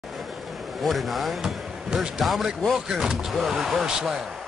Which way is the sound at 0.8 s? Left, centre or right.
Centre.